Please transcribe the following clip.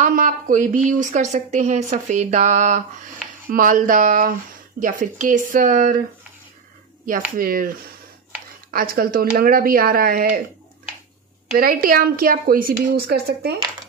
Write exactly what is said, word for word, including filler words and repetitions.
आम आप कोई भी यूज़ कर सकते हैं, सफ़ेदा, मालदा या फिर केसर, या फिर आजकल तो लंगड़ा भी आ रहा है। वैरायटी आम की आप कोई सी भी यूज़ कर सकते हैं।